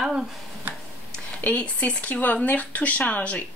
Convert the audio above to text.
Et c'est ce qui va venir tout changer.